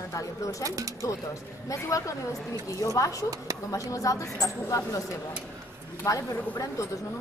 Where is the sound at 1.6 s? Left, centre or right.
Left.